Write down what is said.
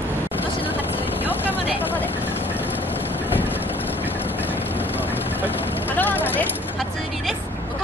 今年の初売り8日まで。ハローアナです。初売りです。